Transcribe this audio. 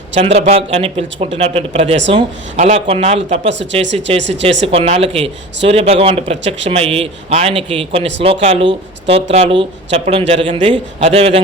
చంద్రభాగ్ అని పిలుచుకుంటున్నటువంటి ప్రదేశం. అలా కొన్నాళ్ళు తపస్సు చేసి చేసి చేసి కొన్నాళ్ళకి సూర్యభగవానుడు ప్రత్యక్షమయ్యి ఆయనకి కొన్ని శ్లోకాలు, స్తోత్రాలు చెప్పడం జరిగింది. అదేవిధంగా.